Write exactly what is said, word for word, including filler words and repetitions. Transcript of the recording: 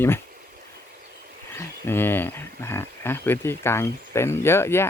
ไหม นี่นะฮะนะพื้นที่กลางเต็นท์เยอะแยะ